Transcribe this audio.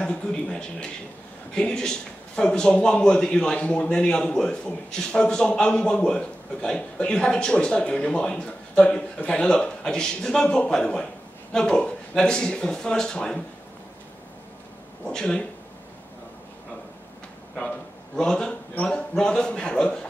Have a good imagination. Can you just focus on one word that you like more than any other word for me? Just focus on only one word, okay? But you have a choice, don't you, in your mind? Don't you? Okay, now look, there's no book, by the way. No book. Now this is it for the first time. What's your name? Radha. Radha? Yeah. Radha? Radha from Harrow.